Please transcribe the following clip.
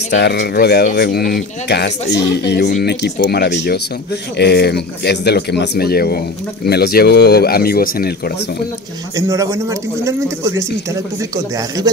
Estar rodeado de un cast y un equipo maravilloso es de lo que más me llevo. Me los llevo amigos en el corazón. Enhorabuena, Martín. Finalmente podrías invitar al público de Arriba.